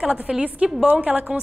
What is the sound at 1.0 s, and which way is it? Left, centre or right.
Speech, right.